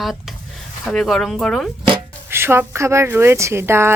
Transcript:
ভাত হবে গরম গরম। সব খাবার রয়েছে, ডাল।